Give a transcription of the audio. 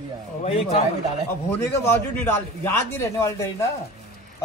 भाई एक अब होने के बावजूद नहीं डाल, याद नहीं रहने वाली नहीं ना।